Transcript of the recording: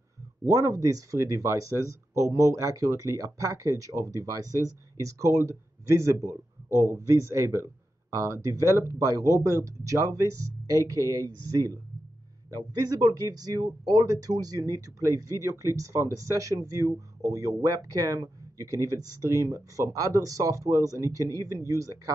One of these free devices, or more accurately a package of devices, is called Visible or Vizible, developed by Robert Jarvis, aka Zeal. Now, Visible gives you all the tools you need to play video clips from the session view or your webcam. You can even stream from other softwares, and you can even use a